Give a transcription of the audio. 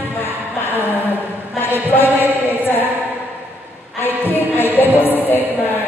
My employment letter. I came, I deposited my